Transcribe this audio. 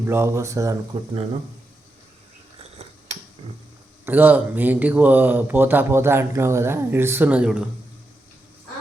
Blog వస్తుంది అనుకుంటున్నాను. ఇగో మీ ఇంటికి పోతా పోతా అంటున్నావు కదా, ఇడుస్తున్నా చూడు.